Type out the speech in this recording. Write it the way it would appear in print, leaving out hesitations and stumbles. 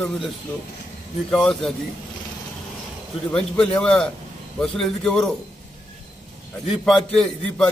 9 లక్షలు మీకు కావాల్సినది. ఇటు మంచి పనులు ఏమో బస్సులు ఎందుకు ఎవరు? అది పార్టీ, ఇది పార్టీ.